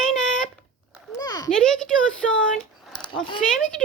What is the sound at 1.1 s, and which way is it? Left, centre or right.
Speech, centre.